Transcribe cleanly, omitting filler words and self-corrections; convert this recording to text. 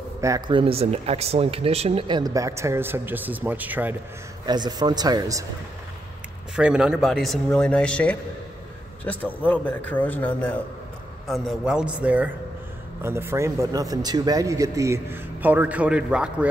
Back rim is in excellent condition, and the back tires have just as much tread as the front tires. Frame and underbody is in really nice shape. Just a little bit of corrosion on the welds there on the frame, but nothing too bad. You get the powder coated rock rail.